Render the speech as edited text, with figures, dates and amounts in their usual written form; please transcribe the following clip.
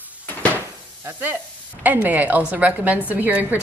That's it. And may I also recommend some hearing protection?